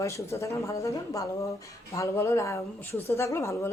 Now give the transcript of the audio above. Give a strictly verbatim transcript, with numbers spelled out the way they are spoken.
সুস্থ থাকেন, ভালো থাকেন, ভালো ভালো ভালো সুস্থ থাকলে ভালো ভালো।